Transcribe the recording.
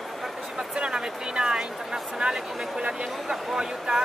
La partecipazione a una vetrina internazionale come quella di Anuga può aiutare